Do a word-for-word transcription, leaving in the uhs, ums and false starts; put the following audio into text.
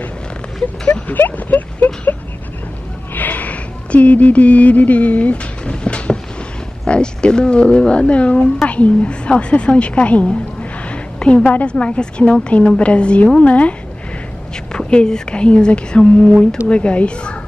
Tiririri. Acho que eu não vou levar, não. Carrinhos, ó a seção de carrinho. Tem várias marcas que não tem no Brasil, né? Tipo, esses carrinhos aqui são muito legais.